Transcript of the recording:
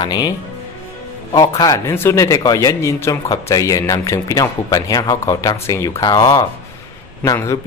ၼႆ။ ဢေႃႈၶႃႈ လိုၼ်းသုတ်းၼႆႉတႄႉၵေႃႈ ယွၼ်းယိၼ်းၸူမ်းၶွပ်ႈၸႂ်ယႂ်ႇၼမ် ထိုင်ပီႈၼွင်ႉၽူႈပၼ်ႁႅင်းႁဝ်းၶဝ်တင်းသဵင်ႈယူႇၶႃႈဢေႃႈ။ ၼင်ႇႁိုဝ်